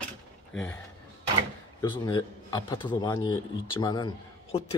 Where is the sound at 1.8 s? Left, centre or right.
Centre.